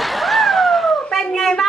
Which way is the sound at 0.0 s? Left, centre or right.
Centre.